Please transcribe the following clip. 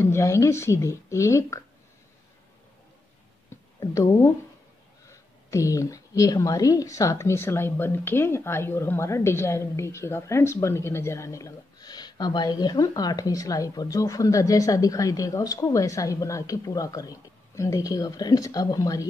बन जाएंगे सीधे। 1 2 3, ये हमारी सातवीं सिलाई बन के आई और हमारा डिजाइन देखिएगा फ्रेंड्स बन के नजर आने लगा। अब आएंगे हम आठवीं सिलाई पर। जो फंदा जैसा दिखाई देगा उसको वैसा ही बना के पूरा करेंगे। देखिएगा फ्रेंड्स अब हमारी।